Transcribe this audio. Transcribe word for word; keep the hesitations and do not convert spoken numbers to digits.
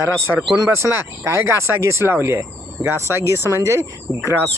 जरा सरकून बस ना, काय घासाघीस लावली आहे? घासाघीस म्हणजे ग्रास.